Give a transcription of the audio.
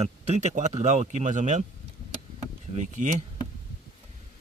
34 graus aqui mais ou menos. Deixa eu ver aqui.